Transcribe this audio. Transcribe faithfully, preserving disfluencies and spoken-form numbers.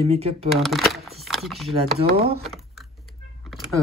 Make-up un peu plus artistiques, je l'adore.